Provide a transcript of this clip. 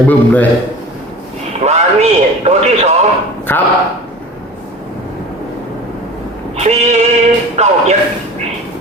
บึ้มเลย มานี่ตัวที่สอง ครับ 497